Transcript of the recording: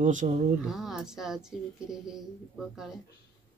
ହଁ, ଆଶା ଅଛି ବିକ୍ରି ହେଇଯିବ କାଳେ।